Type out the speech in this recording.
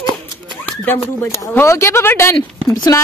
डमरू बजाओ। हो गया पापा, डन। सुना।